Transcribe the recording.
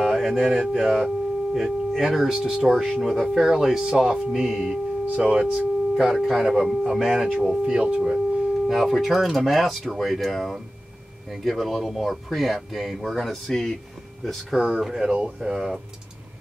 And then it enters distortion with a fairly soft knee, so it's got a kind of a manageable feel to it. Now if we turn the master way down and give it a little more preamp gain, we're going to see this curve at a